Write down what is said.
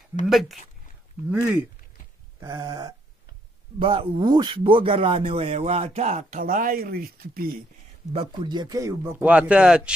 مک، موی، بە وش بۆ گەڕانەوەیە، واتە قەڵای ڕیشسپی بە کوردیەکەی و بە واتە.